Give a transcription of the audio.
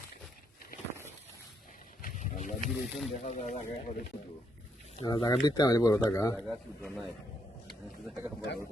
আল্লাহ দিলে দেখা যায়, জায়গা করে ছোট। জায়গা দিতে আমার বড় জায়গা। জায়গা ছোট নাই, জায়গা বড়।